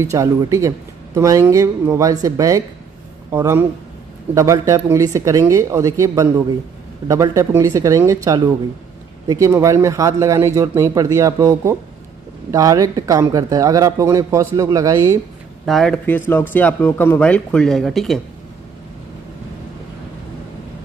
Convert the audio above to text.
चालू है, ठीक है। तो हम आएंगे मोबाइल से बैक और हम डबल टैप उंगली से करेंगे और देखिए बंद हो गई। डबल टैप उंगली से करेंगे चालू हो गई। देखिए मोबाइल में हाथ लगाने की ज़रूरत नहीं पड़ती है आप लोगों को, डायरेक्ट काम करता है। अगर आप लोगों ने फेस लॉक लगाई, direct face lock से आप लोगों का मोबाइल खुल जाएगा, ठीक है।